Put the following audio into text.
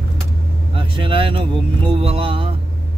Tak se najednou omlouvala.